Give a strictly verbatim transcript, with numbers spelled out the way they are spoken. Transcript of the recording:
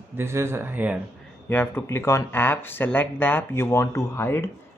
This is here. You have to click on app, select the app you want to hide.